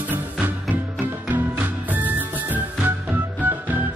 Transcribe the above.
(no speech)